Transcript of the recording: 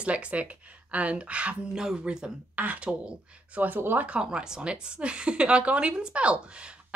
Dyslexic and I have no rhythm at all. So I thought, well, I can't write sonnets. I can't even spell.